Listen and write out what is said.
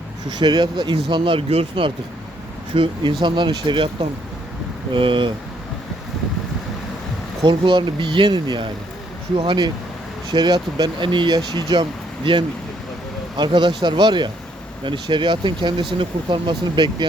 Şu şeriatı da insanlar görsün artık. Şu insanların şeriattan korkularını bir yenin yani. Şu hani şeriatı ben en iyi yaşayacağım diyen arkadaşlar var ya. Yani şeriatın kendisini kurtarmasını bekleyen.